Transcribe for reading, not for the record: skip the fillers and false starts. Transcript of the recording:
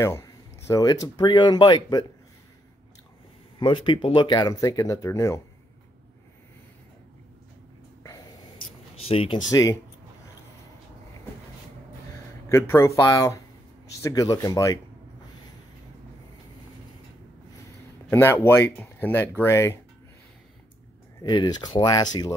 So it's a pre-owned bike, but most people look at them thinking that they're new. So you can see, good profile, just a good looking bike. And that white and that gray, it is classy looking.